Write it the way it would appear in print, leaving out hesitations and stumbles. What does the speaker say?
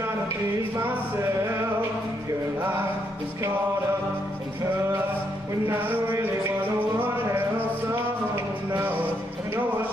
Trying to please myself. Girl, I was caught up in her lust when I don't really want no one else. Oh no, I know I.